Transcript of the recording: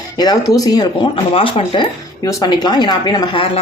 ஏதாவது தூசியும் இருக்கும். நம்ம வாஷ் பண்ணிட்டு யூஸ் பண்ணிக்கலாம். ஏன்னா அப்படியே நம்ம ஹேரில்.